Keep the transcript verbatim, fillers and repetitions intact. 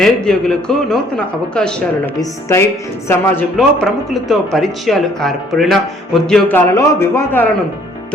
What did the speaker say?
నిరుద్యోగులకు నూతన అవకాశాలు లభిస్తాయి. సమాజంలో ప్రముఖులతో పరిచయాలు ఏర్పడిన ఉద్యోగాలలో వివాదాలను.